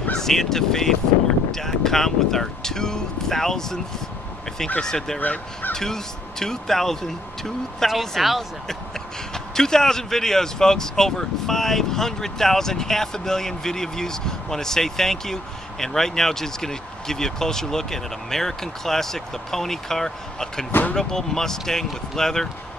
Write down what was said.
SantaFeFord.com with our 2,000th, I think I said that right, 2,000 videos, folks. Over 500,000, half a million video views. Want to say thank you. And right now, Jen's going to give you a closer look at an American classic, the Pony Car, a convertible Mustang with leather.